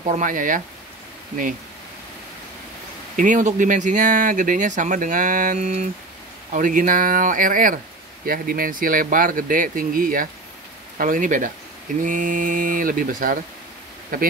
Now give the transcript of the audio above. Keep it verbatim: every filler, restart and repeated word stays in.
Performanya ya. Nih. Ini untuk dimensinya gedenya sama dengan original R R ya, dimensi lebar, gede, tinggi ya. Kalau ini beda. Ini lebih besar. Tapi